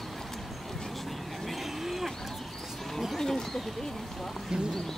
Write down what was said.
何したけどいいですか？